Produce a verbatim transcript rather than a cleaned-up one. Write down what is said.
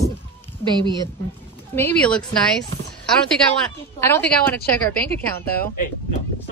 Maybe it, maybe it looks nice. I don't think I want. I don't think I want to check our bank account though. Hey, no.